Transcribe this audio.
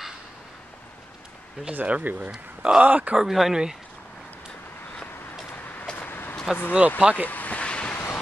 They're just everywhere. Oh, car behind me. Has a little pocket.